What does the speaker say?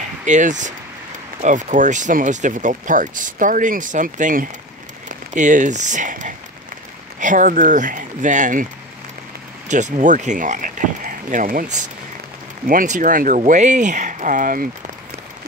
Is, of course, the most difficult part. Starting something is harder than just working on it. You know, once you're underway,